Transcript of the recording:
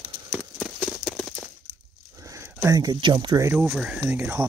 I think it jumped right over. I think it hopped.